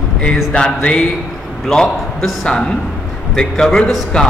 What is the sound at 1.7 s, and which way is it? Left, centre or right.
A man's voice, centre.